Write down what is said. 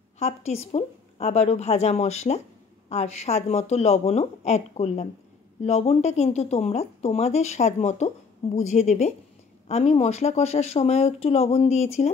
Half teaspoon আবারও ভাজা মশলা আর স্বাদ মতো লবণও অ্যাড করলাম। লবণটা কিন্তু তোমরা তোমাদের স্বাদ মতো বুঝে দেবে। আমি মশলা কষার সময়ও একটু লবণ দিয়েছিলাম।